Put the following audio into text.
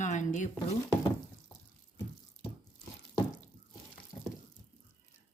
అండి ఇప్పుడు.